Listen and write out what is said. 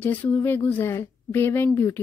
Cesur ve Güzel, Brave and Beautiful.